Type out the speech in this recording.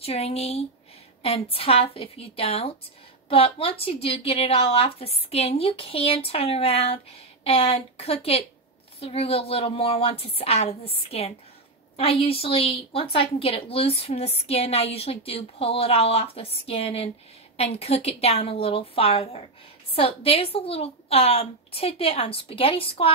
Stringy and tough if you don't. But once you do get it all off the skin, you can turn around and cook it through a little more once it's out of the skin. I usually, once I can get it loose from the skin, I usually do pull it all off the skin and cook it down a little farther. So there's a little tidbit on spaghetti squash.